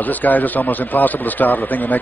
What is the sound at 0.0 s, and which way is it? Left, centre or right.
A man's voice, left.